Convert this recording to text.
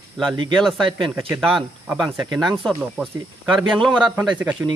La legal side pen kachedan abangsi kenangsotlo pusi Karbi Anglong arat aphan ta isi kachini.